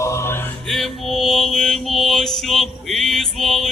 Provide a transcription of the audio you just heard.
І молимо, щоб визволив.